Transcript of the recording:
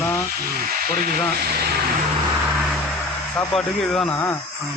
பொறுக்கி தான் சாப்பாட்டுக்கு இதுதானா?